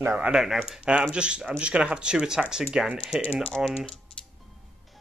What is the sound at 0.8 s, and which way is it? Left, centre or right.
Speech, right.